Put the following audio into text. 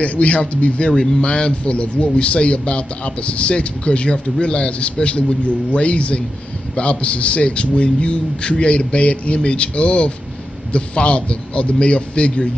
We have to be very mindful of what we say about the opposite sex, because you have to realize, especially when you're raising the opposite sex, when you create a bad image of the father or the male figure,